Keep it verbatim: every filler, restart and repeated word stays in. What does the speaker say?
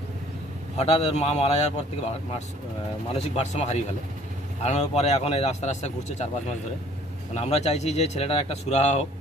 হঠাৎ ওর মা মারা যাওয়ার পর থেকে ভার- মাস- আহ, মানসিক ভারসাম্য হারিয়ে ফেলে। হারানোর পরে এখন এই রাস্তা রাস্তায় ঘুরছে চার পাঁচ মাস ধরে। মানে আমরা চাইছি যে ছেলেটার একটা সুরাহা হোক।